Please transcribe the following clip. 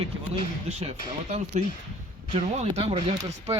Вони йдуть дешевше. А от там стоїть червоний, там радіатор спереду.